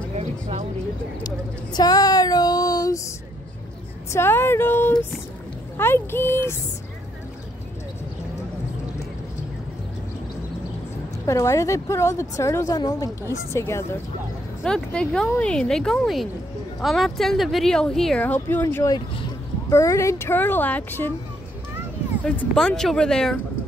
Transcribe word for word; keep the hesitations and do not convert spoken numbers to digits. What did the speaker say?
Turtles! Turtles! Hi, geese! But why do they put all the turtles and all the geese together? Look, they're going, they're going. I'm gonna have to end the video here. I hope you enjoyed bird and turtle action. There's a bunch over there.